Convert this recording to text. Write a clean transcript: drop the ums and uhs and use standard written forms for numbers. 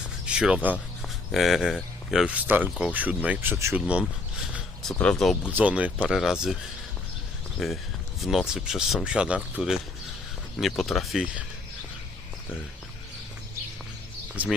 Środa. Ja już wstałem koło 7, przed 7. Co prawda obudzony parę razy w nocy przez sąsiada, który nie potrafi zmienić.